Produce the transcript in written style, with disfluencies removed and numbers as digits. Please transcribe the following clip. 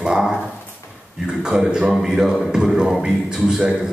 Fly. You could cut a drum beat up and put it on beat in 2 seconds.